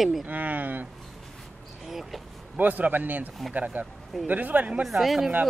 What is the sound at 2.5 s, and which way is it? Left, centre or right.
Speech, right.